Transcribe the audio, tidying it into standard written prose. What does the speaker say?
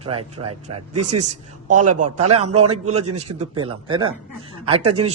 Right, this is all about. তাহলে আমরা অনেকগুলো জিনিস কিন্তু পেলাম, তাই না? আরেকটা জিনিস।